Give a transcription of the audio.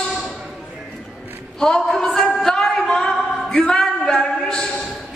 Halkımıza daima güven vermiş.